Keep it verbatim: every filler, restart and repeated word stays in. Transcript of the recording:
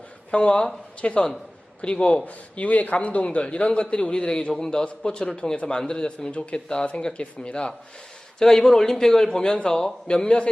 평화, 최선, 그리고 이후의 감동들, 이런 것들이 우리들에게 조금 더 스포츠를 통해서 만들어졌으면 좋겠다 생각했습니다. 제가 이번 올림픽을 보면서 몇몇의